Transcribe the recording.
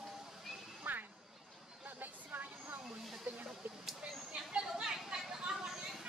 ម៉ែនៅដេកស្វាខ្ញុំហងមុនទៅទិញឲ្យហូបតិច។